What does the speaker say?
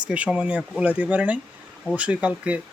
আজকে সময় নিয়ে কুলাইতে পারে নাই, অবশ্যই কালকে।